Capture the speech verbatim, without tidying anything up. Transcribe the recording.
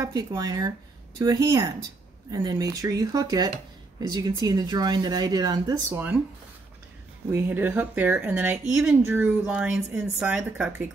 Cupcake liner to a hand, and then make sure you hook it. As you can see in the drawing that I did on this one, we did a hook there, and then I even drew lines inside the cupcake.